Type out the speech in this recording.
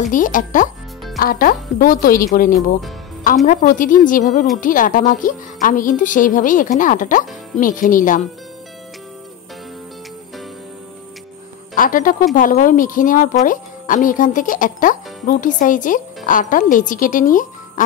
দিয়ে একটা আটা ডো তৈরি করে নেব। আমরা প্রতিদিন যেভাবে রুটির আটা মাখি, আমি কিন্তু সেইভাবেই এখানে আটাটা মেখে নিলাম। আটাটা খুব ভালোভাবে মেখে নেওয়ার পরে আমি এখান থেকে একটা রুটি সাইজের আটার লেচি কেটে নিয়ে